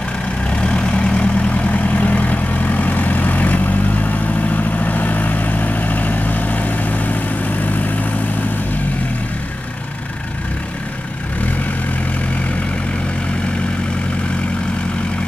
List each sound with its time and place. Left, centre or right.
0.6 s vehicle: left